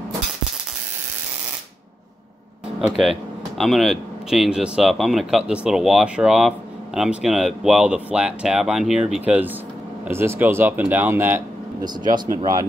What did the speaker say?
Okay, I'm gonna change this up. I'm gonna cut this little washer off, and I'm just gonna weld a flat tab on here because as this goes up and down, this adjustment rod